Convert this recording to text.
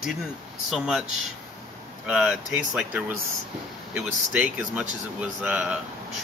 Didn't so much taste like it was steak as much as it was.